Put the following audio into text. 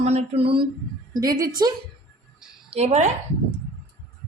মানে একটু নুন দিয়ে দিচ্ছি। এবারে।